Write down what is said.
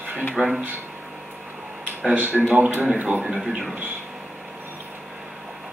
Frequent as in non-clinical individuals.